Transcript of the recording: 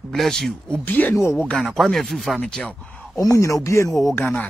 Bless you. Obiara ni wɔwɔ Ghana. Kwame Afrifa, mekyia wo. Ɔmo nyina, obiara ni wɔwɔ Ghana.